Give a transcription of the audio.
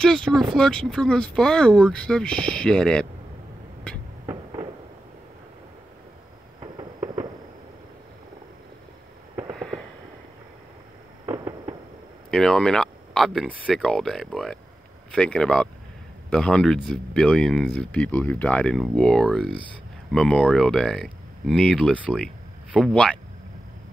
Just a reflection from those fireworks. Shut up. You know, I mean, I've been sick all day, but thinking about the hundreds of billions of people who've died in wars, Memorial Day, needlessly. For what?